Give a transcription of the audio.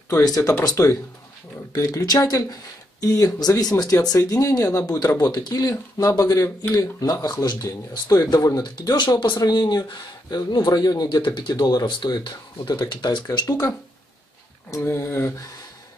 То есть это простой переключатель. И в зависимости от соединения она будет работать или на обогрев, или на охлаждение. Стоит довольно-таки дешево по сравнению. Ну, в районе где-то 5 долларов стоит вот эта китайская штука.